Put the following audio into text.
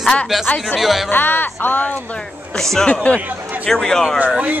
Best interview I ever heard. So, here we are.